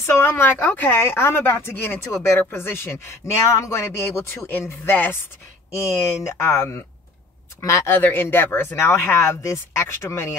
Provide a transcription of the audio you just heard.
So I'm like, okay, I'm about to get into a better position. Now I'm going to be able to invest in my other endeavors, and I'll have this extra money.